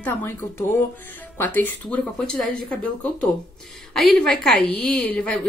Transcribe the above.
Tamanho que eu tô, com a textura, com a quantidade de cabelo que eu tô. Aí ele vai cair, ele vai.